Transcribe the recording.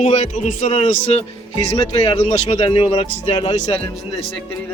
UVET Uluslararası Hizmet ve Yardımlaşma Derneği olarak siz değerli hayırseverlerimizin destekleriyle.